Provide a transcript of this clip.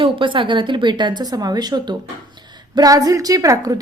उपसागरातील बेटांचा समावेश होतो. ब्राझीलची प्राकृतिक.